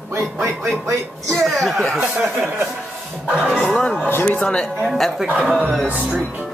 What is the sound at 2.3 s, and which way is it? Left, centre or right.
Speech, right.